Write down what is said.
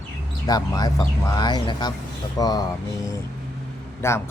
ด้ามไม้ฝักไม้นะครับ แล้วก็มี ด้าม